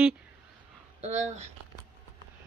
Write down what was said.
Ugh.